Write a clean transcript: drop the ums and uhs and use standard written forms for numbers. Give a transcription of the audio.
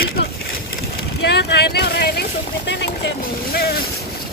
Kok ya kaene ora eneng sumpite ning Cemona.